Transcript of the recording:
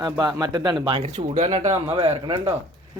മറ്റേതാണ് ഭയങ്കര ചൂട് കാരണട്ടാ അമ്മ വേർക്കണുണ്ടോ.